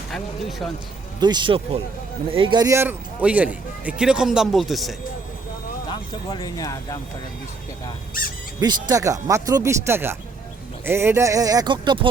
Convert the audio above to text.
আমি 200 আনছি। 200 ফল, মানে এই গাড়ি আর ওই গাড়ি কীরকম দাম বলতেছে? দাম তো বলে না, দাম করে 20 টাকা। 20 টাকা, মাত্র 20 টাকা। এটা এক একটা ফল।